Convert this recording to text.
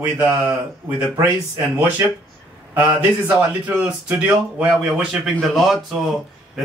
With the praise and worship. This is our little studio where we are worshiping the Lord. So.